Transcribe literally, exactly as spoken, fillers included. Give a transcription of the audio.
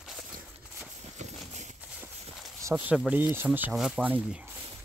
सबसे बड़ी समस्या है पानी की।